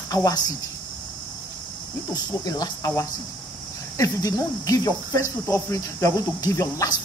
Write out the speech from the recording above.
Hour seed. You need to sow a last hour seed. If you did not give your first fruit offering, you are going to give your last.